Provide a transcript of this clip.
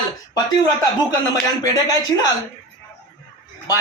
पतिव्रता भूकन मर्यान पेढे काय छिनाल.